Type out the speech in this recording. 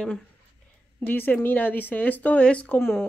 Dice, mira, dice, esto es como